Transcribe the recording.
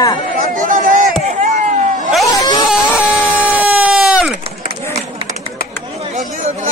ଏ ଗୋଲ!